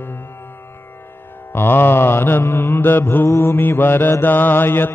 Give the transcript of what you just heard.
ആനന്ദഭൂമി വരദായ.